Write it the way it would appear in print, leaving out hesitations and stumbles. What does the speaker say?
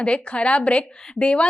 खरा ब्रेक देवा.